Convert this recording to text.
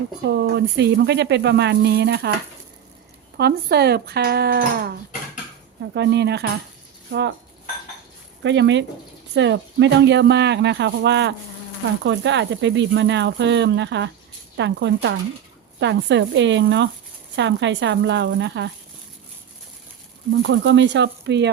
ทุกคนสีมันก็จะเป็นประมาณนี้นะคะ พร้อมเสิร์ฟค่ะ แล้วก็นี่นะคะ ก็ยังไม่เสิร์ฟไม่ต้องเยอะมากนะคะ เพราะว่าบางคนก็อาจจะไปบีบมะนาวเพิ่มนะคะ ต่างคนต่างเสิร์ฟเองเนาะชามใครชามเรานะคะ บางคนก็ไม่ชอบเปรี้ยว